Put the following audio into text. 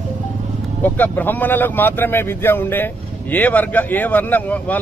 ఒక్క బ్రాహ్మణులకు మాత్రమే విద్య ఉండే, ఏ వర్ణ.